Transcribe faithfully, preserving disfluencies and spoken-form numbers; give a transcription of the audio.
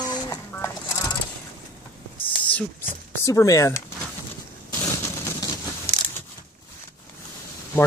Oh my gosh. Superman.